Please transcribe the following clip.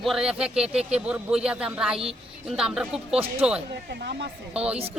বড় ফেকে টেকে বইরা আমরা আই, কিন্তু আমরা খুব কষ্ট হয়। ও স্কুল।